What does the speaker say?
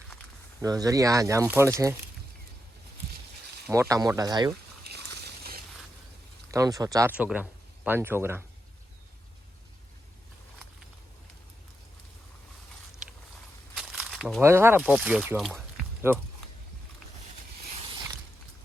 જો જરીએ આ જામફળ છે, મોટા મોટા થાય, 300 400 ગ્રામ, 500 ગ્રામ. વધારે પોપિયો થયો આમાં જો.